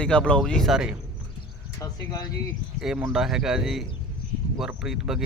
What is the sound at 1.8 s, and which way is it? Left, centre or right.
Speech, left.